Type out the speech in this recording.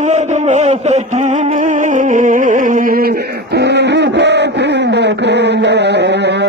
وږمه سکینې تیر.